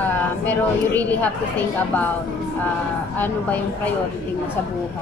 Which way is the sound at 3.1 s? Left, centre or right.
Centre.